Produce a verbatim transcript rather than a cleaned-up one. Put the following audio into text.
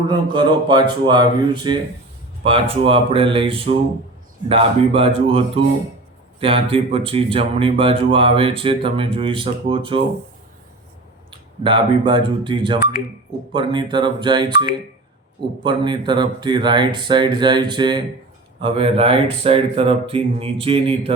પૂર્ણ કરો પાછું આવ્યું છે. પાછું આપણે લઈશું. ડાબી બાજુ હતું, ત્યાંથી પછી જમણી બાજુ આવે છે. તમે જોઈ શકો છો, ડાબી બાજુથી જમણી ઉપરની તરફ જાય છે, ઉપરની તરફથી રાઈટ સાઈડ જાય છે. હવે રાઈટ સાઈડ તરફથી નીચેની તરફ.